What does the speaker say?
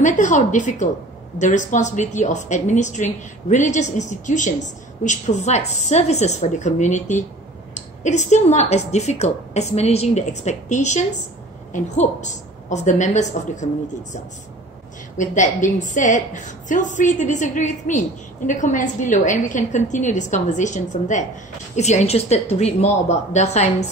No matter how difficult the responsibility of administering religious institutions which provide services for the community, it is still not as difficult as managing the expectations and hopes of the members of the community itself. With that being said, feel free to disagree with me in the comments below and we can continue this conversation from there. If you're interested to read more about Dakheim's